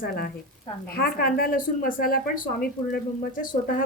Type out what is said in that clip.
आहे. हा कांदा लसूण मसाला पण स्वामी पूर्णब्रह्माच्या स्वतः.